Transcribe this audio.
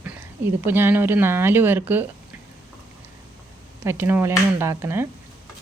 ഇതിപ്പോൾ ഞാനൊരു 4 പേർക്ക് പറ്റണ പോലെയാണ് ഉണ്ടാക്കണത്.